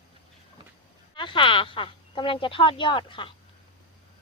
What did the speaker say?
ข่าค่ะกำลังจะทอดยอดค่ะ